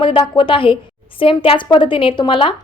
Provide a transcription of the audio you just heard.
दाखवत आहे सेम त्याच पद्धतीने तुम्हाला.